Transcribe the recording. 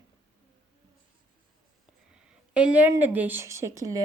Ellerini de değişik şekilde.